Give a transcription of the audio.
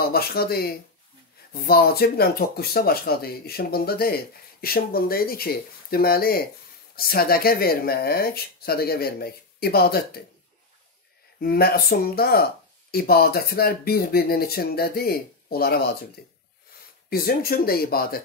Başqadır. Vaciblə toqquşsa başqadır. İşin bunda deyil. İşin bunda idi ki, deməli, sədəqə vermək ibadətdir. Məsumda ibadətlər bir-birinin içindədir, onlara vacibdir. Bizim üçün də ibadətdir.